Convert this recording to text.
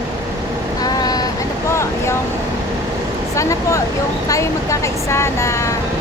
Ano po, yung sana po yung tayo magkakaisa na.